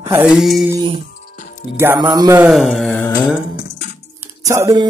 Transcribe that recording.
Hey, you got my money. Talk to